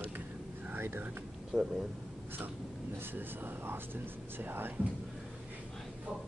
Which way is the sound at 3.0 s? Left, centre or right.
Right.